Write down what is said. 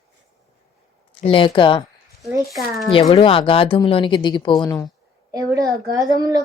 లేక లేక ఎవడు అగాధములోనికి దిగిపోవును? ఎవడు అగాధంలో.